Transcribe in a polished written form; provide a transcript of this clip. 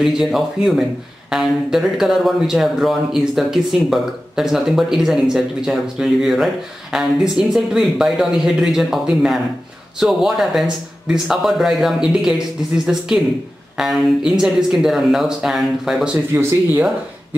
Region of human. And the red color one which I have drawn is the kissing bug. That is nothing but it is an insect which I have explained here, right? And this insect will bite on the head region of the man. So what happens, this upper diagram indicates this is the skin, and inside the skin there are nerves and fibers. So if you see here,